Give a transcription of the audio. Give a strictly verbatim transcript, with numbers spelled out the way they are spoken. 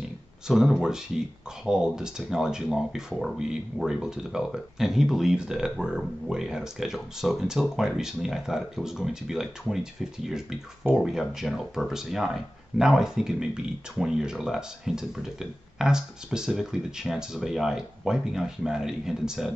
So in other words, he called this technology long before we were able to develop it. And he believes that we're way ahead of schedule. So until quite recently, I thought it was going to be like twenty to fifty years before we have general purpose A I. Now I think it may be twenty years or less, Hinton predicted. Asked specifically the chances of A I wiping out humanity, Hinton said,